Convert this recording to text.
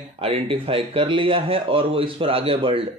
Identify कर लिया है और वो इस पर आगे बढ़।